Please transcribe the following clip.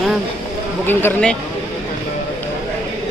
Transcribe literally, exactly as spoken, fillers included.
Booking करने।